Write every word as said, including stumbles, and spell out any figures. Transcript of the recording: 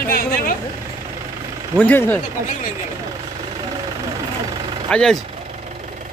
बुझे आज आज।